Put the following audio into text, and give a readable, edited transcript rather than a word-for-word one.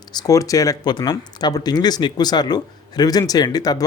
Score చేయలేకపోతున్నాం. కాబట్టి ఇంగ్లీష్ని ఎక్కువసార్లు రివిజన్ చేయండి. తద్వారా.